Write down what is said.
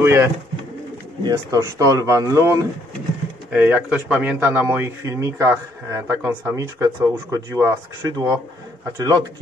Jest to Stoll Van Loon. Jak ktoś pamięta na moich filmikach taką samiczkę, co uszkodziła skrzydło, znaczy lotki.